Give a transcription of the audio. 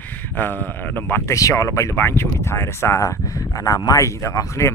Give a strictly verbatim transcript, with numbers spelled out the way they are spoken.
តំបន់ទេសចរល្បីល្បាញជួយថែរក្សាអនាម័យទាំងអស់គ្នា។